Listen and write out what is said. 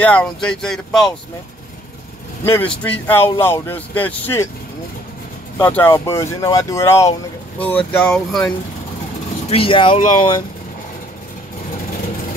Out on JJ the Boss, man. Memphis Street Outlaw, that's that shit. Thought y'all buzz, you know I do it all, nigga. Bulldog hunting, street outlawing.